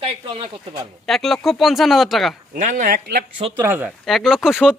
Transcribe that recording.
একটু অনার করতে পারবো। 1,55,000 টাকা। না না, 1,70,000। 1 লক্ষ।